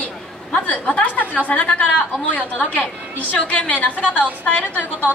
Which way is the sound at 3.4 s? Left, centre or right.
Left.